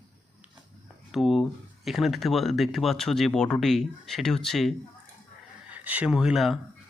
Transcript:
তো এখানে দেখতে পাচ্ছ যে ফটোটি, সেটি হচ্ছে সে মহিলা।